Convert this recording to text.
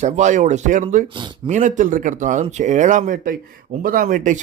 செவ்வாயோடு சேர்ந்து மீனத்தில் இருக்கிறதுனாலும் 7ஆம் வீட்டை 9ஆம் வீட்டை.